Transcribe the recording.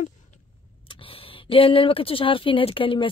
لأن ما كنتوش عارفين هاد الكلمات.